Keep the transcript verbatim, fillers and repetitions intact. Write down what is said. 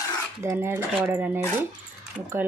ధనియాల పౌడర్ అనేది ముక్కలు.